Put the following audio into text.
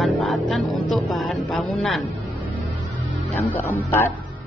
Dimanfaatkan untuk bahan bangunan. Yang keempat,